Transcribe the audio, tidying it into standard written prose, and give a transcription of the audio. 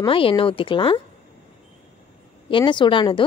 எண்ணெய் ஊற்றிக்கலாம். எண்ணெய் சூடானதும்